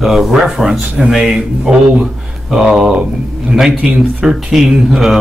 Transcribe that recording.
Reference in a old 1913